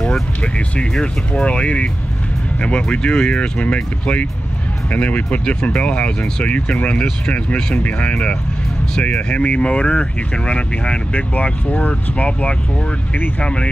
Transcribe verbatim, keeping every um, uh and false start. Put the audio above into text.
Ford, but you see here's the four L eighty, and what we do here is we make the plate and then we put different bell housings, so you can run this transmission behind a, say, a Hemi motor. You can run it behind a big block Ford, small block Ford, any combination.